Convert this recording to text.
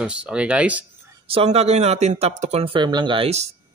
Okay guys? So ang gagawin natin, tap to confirm lang guys.